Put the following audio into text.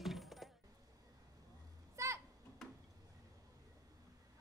Set.